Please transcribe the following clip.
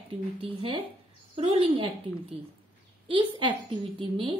Activity है rolling activity. इस activity में